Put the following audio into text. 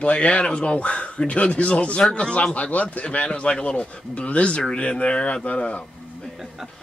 Like, yeah, and it was going doing these little circles. I'm like, what the man? It was like a little blizzard in there. I thought, oh man.